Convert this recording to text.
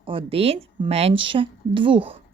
1 менше 2.